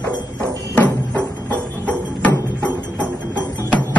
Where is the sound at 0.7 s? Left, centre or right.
Centre.